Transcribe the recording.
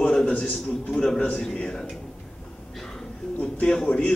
Das esculturas brasileiras. O terrorismo.